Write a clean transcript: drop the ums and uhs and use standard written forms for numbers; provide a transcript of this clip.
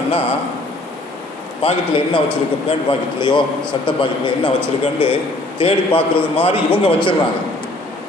பாக்கெட்டில் என்ன வச்சுருக்க, பேண்ட் பாக்கெட்லையோ சட்டை பாக்கெட்டில் என்ன வச்சுருக்கன்ட்டு தேடி பார்க்குறது மாதிரி இவங்க வச்சிடுறாங்க.